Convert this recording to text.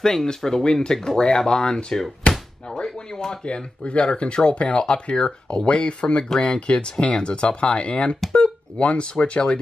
things for the wind to grab onto. Now, right when you walk in, we've got our control panel up here away from the grandkids' hands. It's up high and boop, one switch LED.